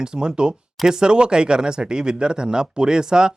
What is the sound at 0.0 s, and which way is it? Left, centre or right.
Speech, centre.